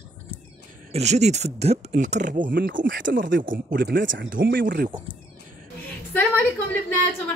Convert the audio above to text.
الجديد في الذهب نقربوه منكم حتى نرضيوكم، والبنات عندهم ما يوريوكم. السلام عليكم البنات.